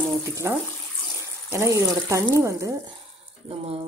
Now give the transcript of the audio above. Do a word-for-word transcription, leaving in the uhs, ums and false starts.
ஊற்றிக்கலாம். ஏன்னா இதோட தண்ணி வந்து நம்ம.